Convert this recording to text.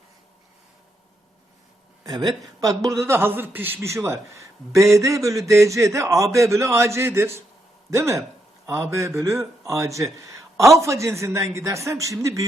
Evet. Bak burada da hazır pişmişi var. BD bölü DC de AB bölü AC'dir. Değil mi? AB bölü AC. Alfa cinsinden gidersem şimdi büyük.